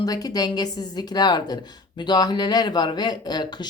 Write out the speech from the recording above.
Dengesizliklerdir. Müdahaleler var ve kış.